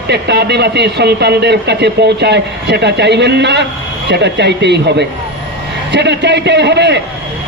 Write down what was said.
প্রত্যেকটা আদিবাসী সন্তানদের কাছে পৌঁছায়, সেটা চাইবেন না? সেটা চাইতেই হবে, সেটা চাইতেই হবে।